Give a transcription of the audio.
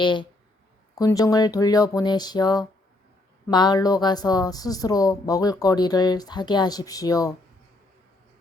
군중을 돌려보내시어 마을로 가서 스스로 먹을거리를 사게 하십시오.